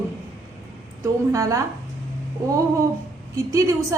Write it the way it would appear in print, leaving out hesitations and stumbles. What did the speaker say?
तो म्हणाला, "ओ हो, किती दिवसांनी.